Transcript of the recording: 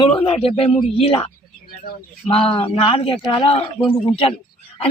373 ఈల మా 4 ఎకరాల 2 గుంటలు.